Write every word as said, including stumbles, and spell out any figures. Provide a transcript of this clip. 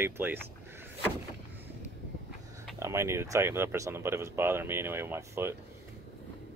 Place. I might need to tighten it up or something, but it was bothering me anyway with my foot.